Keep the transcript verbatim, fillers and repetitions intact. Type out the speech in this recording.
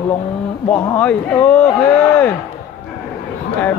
ឡុងបោះហើយ អូខេ។